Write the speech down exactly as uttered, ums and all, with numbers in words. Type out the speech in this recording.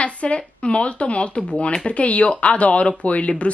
Essere molto molto buone, perché io adoro poi le.